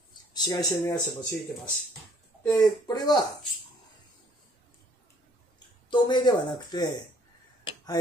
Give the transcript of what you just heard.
紫外線のやつもついてます。で、これは透明ではなくて、は